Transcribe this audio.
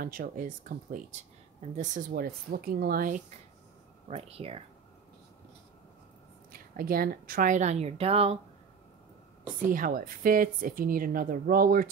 Poncho is complete. And this is what it's looking like right here. Again, try it on your doll. See how it fits. If you need another row or